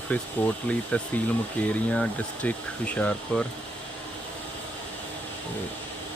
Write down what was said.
Office Kotli, tehsil Mukerian, district Hoshiarpur. تے۔